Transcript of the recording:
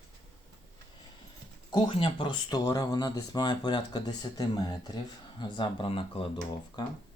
Кухня простора, вона десь має порядка 10 метрів, забрана кладовка.